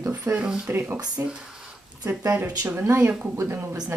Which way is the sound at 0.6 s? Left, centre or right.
Right.